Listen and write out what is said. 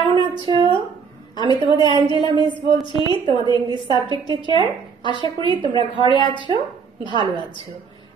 কেমন আছো? আমি তোমাদের অ্যাঞ্জেলা মিস বলছি, তোমাদের English subject teacher. আশা করি তোমরা ঘরে আছো, ভালো আছো।